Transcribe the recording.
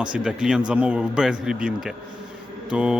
Нас іде, клієнт замовив без грібінки. То